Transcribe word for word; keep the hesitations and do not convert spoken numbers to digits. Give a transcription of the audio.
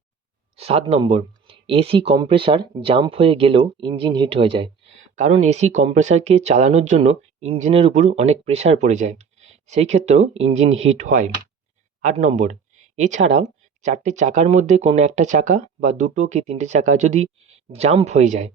সাত নম্বর, AC compressor jump হয়ে গেলেও ইঞ্জিন হিট হয়ে যায়, কারণ এসি কম্প্রেসারকে চালানোর জন্য ইঞ্জিনের উপর অনেক প্রেশার পড়ে যায়, সেই ক্ষেত্রেও ইঞ্জিন হিট হয়। আট নম্বর, এছাড়াও চারটে চাকার মধ্যে কোনো একটা চাকা বা দুটো কি তিনটে চাকা যদি জাম্প হয়ে যায়।